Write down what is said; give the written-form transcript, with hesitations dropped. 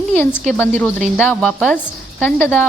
ಇಂಡಿಯನ್ಸ್ಗೆ ಬಂದಿರೋದ್ರಿಂದ ವಾಪಸ್ ತಂಡದ.